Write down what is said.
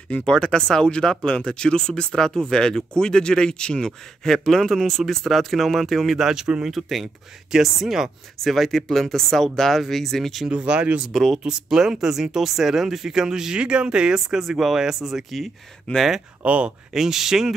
Importa com a saúde da planta, tira o substrato velho, cuida direitinho, replanta num substrato que não mantém umidade por muito tempo. Que assim, ó, você vai ter plantas saudáveis emitindo vários brotos, plantas entouceirando e ficando gigantescas igual essas aqui, né? Ó, enchendo.